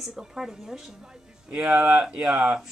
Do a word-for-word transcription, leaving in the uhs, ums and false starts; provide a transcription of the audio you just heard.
Musical part of the ocean. Yeah, that, yeah.